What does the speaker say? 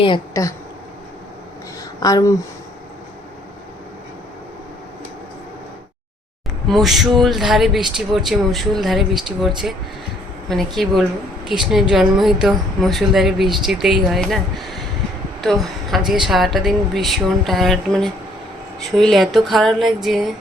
একটা। আর মুষলধারে বৃষ্টি পড়ছে, মুষলধারে বৃষ্টি পড়ছে, মানে কি বলবো, কৃষ্ণের জন্মই তো মুষলধারে বৃষ্টিতেই হয় না। তো আজকে সারাটা দিন ভীষণ টায়ার্ড, মানে শরীর এত খারাপ লাগছে।